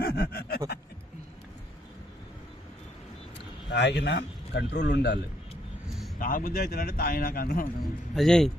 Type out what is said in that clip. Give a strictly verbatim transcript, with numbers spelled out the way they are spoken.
తాగినా కంట్రోల్ ఉండాలి. తాగుబుద్ధి అవుతుందంటే తాగినా కంట్రోల్. అజయ్.